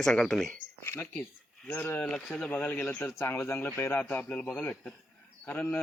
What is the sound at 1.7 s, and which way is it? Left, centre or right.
Speech, left.